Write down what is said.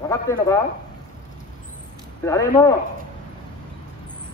分かってんのか？誰も。